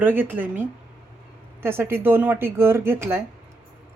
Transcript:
घेतलं आहे मी, त्यासाठी 2 वाटी गर घेतला आहे.